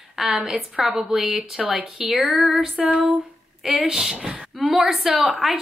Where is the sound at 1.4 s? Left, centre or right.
Right.